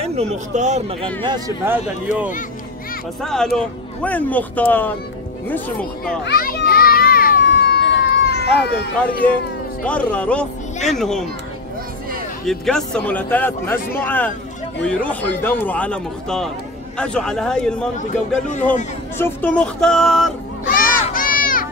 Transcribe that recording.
انه مختار ما غناش بهذا اليوم، فسألوا وين مختار؟ مش مختار. أهل القرية قرروا انهم يتقسموا لثلاث مجموعات ويروحوا يدوروا على مختار. اجوا على هاي المنطقة وقالوا لهم شفتوا مختار؟